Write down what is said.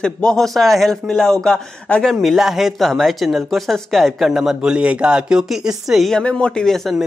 बहुत सारा हेल्प मिला होगा। अगर मिला है तो हमारे चैनल को सब्सक्राइब करना मत भूलिएगा, क्योंकि इससे ही हमें मोटिवेशन मिलता।